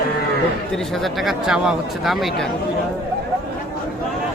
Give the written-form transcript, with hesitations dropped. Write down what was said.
32,000 টাকা চাওয়া হচ্ছে দাম এটা।